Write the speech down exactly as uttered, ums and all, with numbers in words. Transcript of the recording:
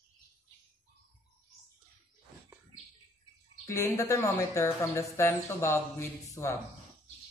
Clean the thermometer from the stem to bulb with swab.